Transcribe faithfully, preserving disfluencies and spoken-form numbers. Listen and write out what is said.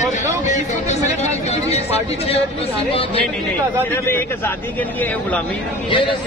और लोग इस वक्त मेरे ख्याल से किसी पार्टी के तहत नहीं आ रहे। नहीं नहीं नहीं, सिर्फ एक आज़ादी के लिए, गुलामी की वजह से।